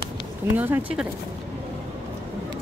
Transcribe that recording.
동영상 찍으래.